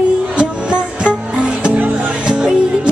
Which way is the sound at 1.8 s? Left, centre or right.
Right.